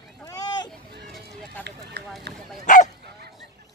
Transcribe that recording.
Wait!